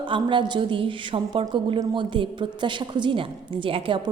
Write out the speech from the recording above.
আমরা যদি সম্পর্কগুলোর মধ্যে প্রত্যাশা খুঁজি না যে একে অপর।